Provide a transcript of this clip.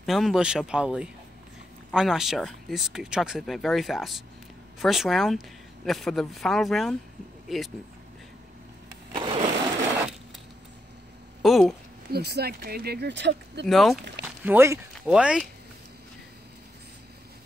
Male militia, probably. I'm not sure. These trucks have been very fast. First round, for the final round, is... Ooh. Looks like Gravedigger took the... No. Wait. Wait.